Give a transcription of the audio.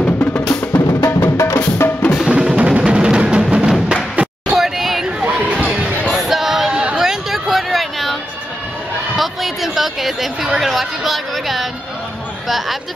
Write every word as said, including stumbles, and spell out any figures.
Recording. So we're in third quarter right now. Hopefully it's in focus and people are gonna watch me vlog, oh my god. But I have to